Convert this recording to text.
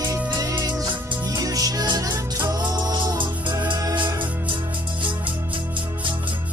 Things you should have told her.